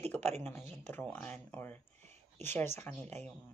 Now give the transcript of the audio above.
Ko pa rin naman siyang turuan or i-share sa kanila yung